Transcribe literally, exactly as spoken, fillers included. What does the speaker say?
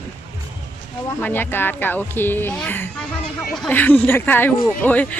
บรรยากาศก็โอเค อยากถ่ายรูปโอ้ย.